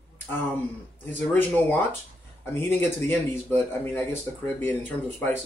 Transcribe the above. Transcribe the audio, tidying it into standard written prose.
His original want, I mean, he didn't get to the Indies, but I mean, I guess the Caribbean in terms of spices.